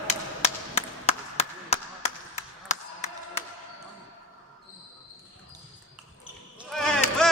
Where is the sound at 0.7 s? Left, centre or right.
Centre.